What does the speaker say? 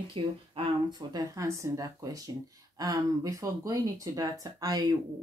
Thank you for that answering that question. Before going into that, I